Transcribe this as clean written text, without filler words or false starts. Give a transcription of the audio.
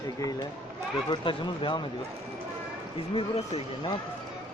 Ege ile röportajımız devam ediyor. İzmir burası Ege. Ne yapıyorsun?